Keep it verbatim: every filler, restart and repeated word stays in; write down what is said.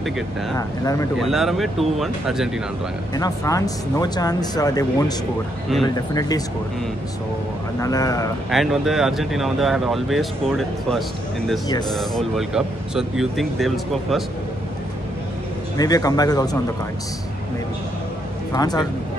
கேட்டேன். ஆ, எல்லாருமே two. எல்லாருமே டூ ஒன் அர்ஜென்டினான்றாங்க. ஏன்னா France, no chance they won't score. They will definitely score. ம். So அதனால. And வந்து அர்ஜென்டினா வந்து have always scored first in this Yes. Whole World Cup. So you think they will score first? Maybe a comeback is also on the cards. Maybe France are.